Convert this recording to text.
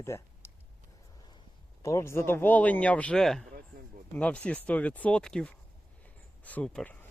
Йде. Тож задоволення вже Брати не буду. на всі 100%. Супер.